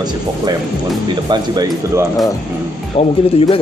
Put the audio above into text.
Si Fog lamp untuk di depan si bayi itu doang. Oh, mungkin itu juga.